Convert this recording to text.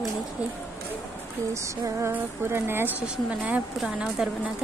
ये देखिए, ये सब पूरा नया स्टेशन बना है, पुराना उधर बना था।